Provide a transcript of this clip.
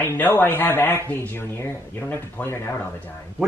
I know I have acne, Junior. You don't have to point it out all the time. What